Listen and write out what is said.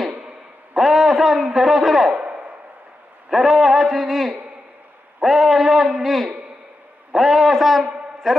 5300 082-542-5300。